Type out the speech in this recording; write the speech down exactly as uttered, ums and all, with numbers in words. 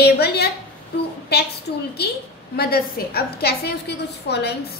Label या to, text tool की मदद से। अब कैसे उसके कुछ फॉलोइंग्स।